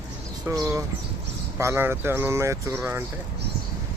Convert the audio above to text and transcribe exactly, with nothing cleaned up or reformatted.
So పాలు అడిగితే అన్ని ఉన్నాయో చూడరా అంటే.